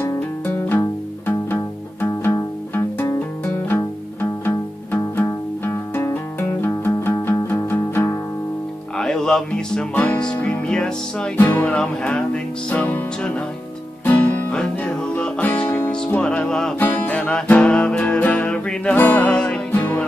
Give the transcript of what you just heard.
I love me some ice cream, yes I do, and I'm having some tonight. Vanilla ice cream is what I love, and I have it every night.